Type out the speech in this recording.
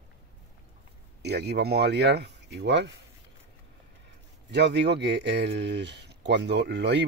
Y aquí vamos a liar igual. Ya os digo que cuando lo